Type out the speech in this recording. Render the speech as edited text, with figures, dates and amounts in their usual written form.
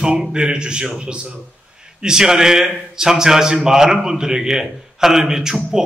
내려주시옵소서. 이 시간에 참석하신 많은 분들에게 하나님의 축복.